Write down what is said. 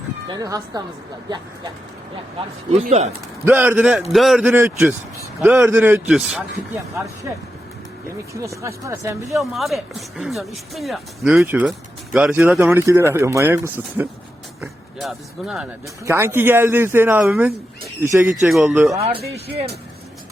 Benim hastamız var. Gel gel. Gel karışık Usta dördüne 300. Dördüne 300. Karışık yem karışık. Yemin kilosu kaç para sen biliyor musun abi? 3 milyon 3 milyon. Ne üçü be? Karşı zaten 12 lira alıyor. Manyak mısın sen? Ya biz buna hani Kanki geldi Hüseyin abimin işe gidecek oldu. Kardeşim.